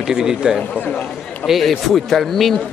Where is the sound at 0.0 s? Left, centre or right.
Centre.